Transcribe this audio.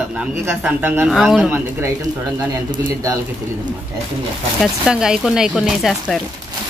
నమ్మకి కాస్త అంటాం కానీ మన దగ్గర ఐటమ్ చూడంగానే ఎంత బిల్లు వాళ్ళకే తెలియదు అనమాట. ఖచ్చితంగా ఐకొన్ని వేసేస్తారు.